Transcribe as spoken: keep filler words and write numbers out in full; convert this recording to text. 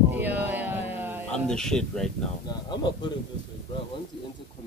Yeah, yeah, yeah, yeah. I'm the shit right now. Nah, I'm gonna put it this way, bro. Once you enter.